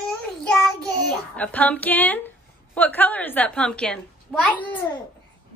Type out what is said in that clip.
Yeah. A pumpkin? What color is that pumpkin? White.